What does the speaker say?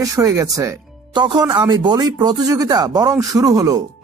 হয়ে গেছে। তখন আমি বলি, প্রতিযোগিতা বরং শুরু হলো।